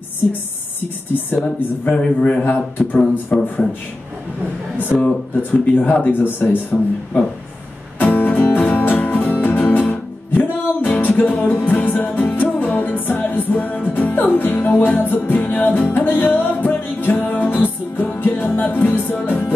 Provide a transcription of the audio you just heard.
667 is very, very hard to pronounce for French. So that will be a hard exercise for me. Well. You don't need to go to prison to roll inside this world. Don't need no one's opinion. And you're a pretty girl, so go get my pistol.